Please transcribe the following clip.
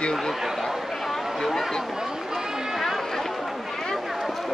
Tiêu.